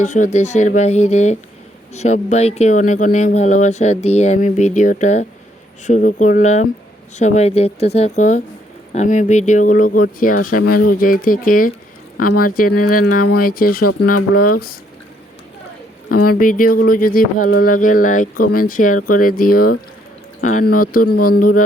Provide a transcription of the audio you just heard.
দেশ ও দেশের বাহিরে সবাইকে অনেক অনেক ভালোবাসা দিয়ে আমি ভিডিওটা শুরু করলাম। সবাই দেখতে থাকো। আমি ভিডিওগুলো করছি আসামের হোজাই থেকে। আমার চ্যানেলের নাম হয়েছে স্বপ্না ব্লগস। আমার ভিডিওগুলো যদি ভালো লাগে like, comment, share করে দিও। আর নতুন বন্ধুরা।